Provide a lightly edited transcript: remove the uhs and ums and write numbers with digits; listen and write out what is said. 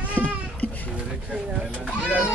A tu derecha, adelante.